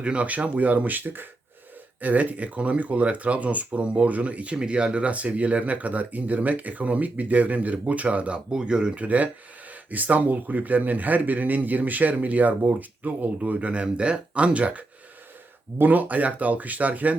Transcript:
Dün akşam uyarmıştık. Evet, ekonomik olarak Trabzonspor'un borcunu 2 milyar lira seviyelerine kadar indirmek ekonomik bir devrimdir bu çağda, bu görüntüde. İstanbul kulüplerinin her birinin 20'şer milyar borçlu olduğu dönemde, ancak bunu ayakta alkışlarken